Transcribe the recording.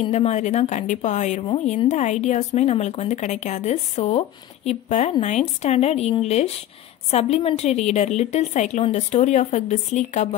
இந்த மாதிரி தான் கண்டிப்பாக ஆயிடுவோம். எந்த ஐடியாஸுமே நம்மளுக்கு வந்து கிடைக்காது. ஸோ இப்போ 9th standard English supplementary reader Little Cyclone the story of a grizzly cub.